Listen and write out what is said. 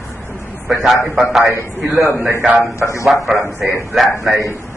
ประชาธิปไตยที่เริ่มในการปฏิวัติฝรั่งเศสและใน